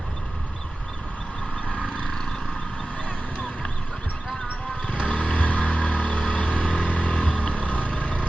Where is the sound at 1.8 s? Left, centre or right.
Left.